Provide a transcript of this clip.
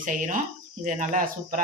செய்கிறோம். இது நல்லா சூப்பராக.